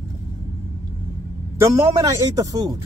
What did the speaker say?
The moment I ate the food,